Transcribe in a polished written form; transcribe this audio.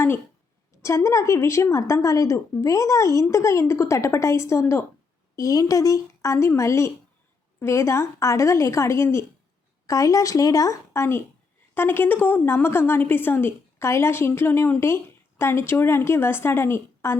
అని. చందనాకి విషయం అర్థం కాలేదు. వేద ఇంతగా ఎందుకు తటపటాయిస్తోందో. ఏంటది అంది మళ్ళీ. వేద అడగలేక అడిగింది, కైలాష్ లేడా అని. తనకెందుకో నమ్మకంగా అనిపిస్తోంది కైలాష్ ఇంట్లోనే ఉంటే తన్ని చూడడానికి వస్తాడని.